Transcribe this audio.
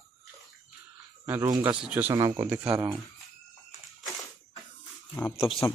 मैं रूम का सिचुएशन आपको दिखा रहा हूँ, आप तब सब।